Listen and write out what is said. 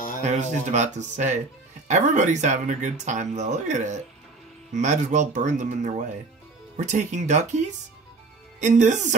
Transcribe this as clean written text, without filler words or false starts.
I was just about to say. Everybody's having a good time, though. Look at it. Might as well burn them in their way. We're taking duckies? In this